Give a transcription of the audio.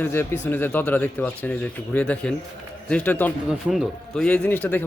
যে পিছনে যে দরজাটা দেখতে পাচ্ছেন, এই যে একটু ঘুরিয়ে দেখেন, জিনিসটা তো অত্যন্ত সুন্দর। তো এই জিনিসটা দেখে।